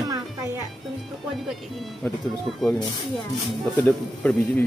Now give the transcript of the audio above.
Sama kayak tumis berkuah juga kayak gini. Ada tumis berkuah gini. Iya. Tapi dia per biji.